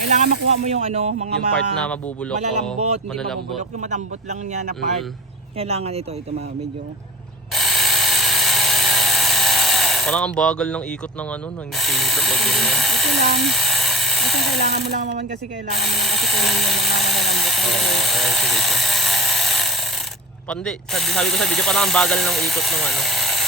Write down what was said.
Kailangan makuha mo yung ano, mga Yung part na mabubulok. Oo, malalambot, hindi malalambot. mabubulok. Yung matambot lang niya na part. Kailangan ito medyo. Parang ang bagal ng ikot ng ano, ng chainsaw pag ganyan. Okay lang. Kasi kailangan mo lang naman kasi kunin yung mga malalambot na Oo, ayan sige siya. Pandi, sabi ko sa video, parang ang bagal ng ikot ng ano.